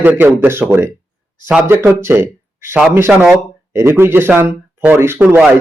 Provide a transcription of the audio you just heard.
দেরকে উদ্দেশ্য করে। সাবজেক্ট হচ্ছে submission of requisition for school wise।